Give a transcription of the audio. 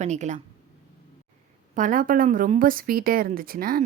பண்ணிக்கலாம். பலாப்பழம் ரொம்ப ஸ்வீட்டாக இருந்துச்சுன்னா